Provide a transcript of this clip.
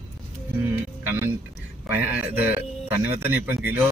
കാരണം ഇത് തണ്ണിമത്തൻ ഇപ്പം കിലോ.